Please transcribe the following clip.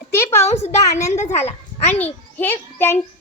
ते पाहून सुद्धा आनंद झाला आणि हे.